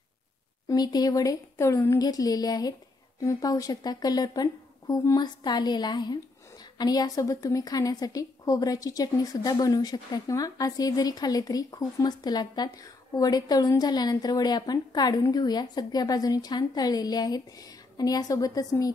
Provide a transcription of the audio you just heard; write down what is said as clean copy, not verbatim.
मी ते वडे तळून घेतलेले आहेत. तुम्ही पाहू शकता कलर पण खूप मस्त आलेला आहे. आणि यासोबत तुम्ही खाण्यासाठी खोबऱ्याची चटणीसुद्धा बनवू शकता किंवा असे जरी खाल्ले तरी खूप मस्त लागतात. वडे तळून झाल्यानंतर वडे आपण काढून घेऊया. सगळ्या बाजूने छान तळलेले आहेत. आणि यासोबतच मी